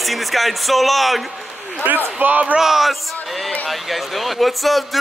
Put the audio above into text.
Seen this guy in so long. It's Bob Ross. Hey, how you guys doing? What's up, dude?